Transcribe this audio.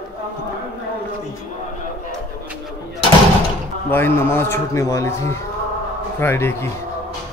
भाई नमाज छूटने वाली थी फ्राइडे की।